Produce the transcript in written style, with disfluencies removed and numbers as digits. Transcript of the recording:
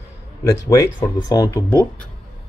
Let's wait for the phone to boot.